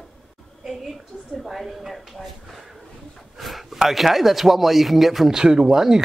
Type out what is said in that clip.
Are you just dividing it by... Okay, that's one way you can get from 2 to 1. You